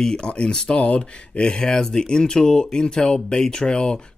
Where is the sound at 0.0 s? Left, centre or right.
Left.